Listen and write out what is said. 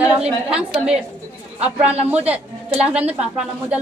Alangli methang sitame apran amudet, chelangrem ne apran amudet.